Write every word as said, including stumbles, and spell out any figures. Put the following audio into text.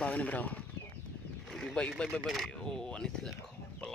បើនេះបងបីបីបីបីអូអានេះធ្លាក់។